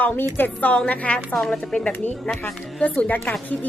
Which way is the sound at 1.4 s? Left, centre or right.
Centre.